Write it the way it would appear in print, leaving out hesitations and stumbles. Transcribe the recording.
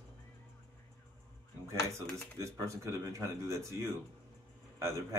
Okay, so this person could have been trying to do that to you. Either.